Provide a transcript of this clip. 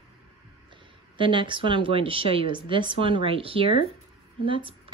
The next one I'm going to show you is this one right here, and that's